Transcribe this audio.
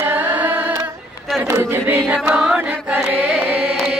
ते तुझ बिन कौन करे।